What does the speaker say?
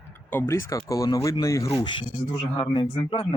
Обрізка колоновидної груші. Дуже гарний екземпляр.